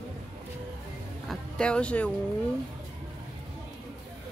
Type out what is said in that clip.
Até o G1.